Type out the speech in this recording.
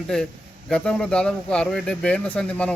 అంటే గతంలో దాదాపు ఒక 60-70 ఏళ్ళ సంది మనం.